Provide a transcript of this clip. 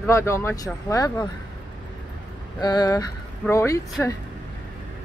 Dva domaća hleba, projice.